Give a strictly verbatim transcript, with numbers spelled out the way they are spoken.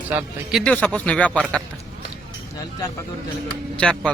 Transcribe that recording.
चालतंय. किती दिवसापासून व्यापार करता? झाले चार पाच वर्ष झाले. चार पाच.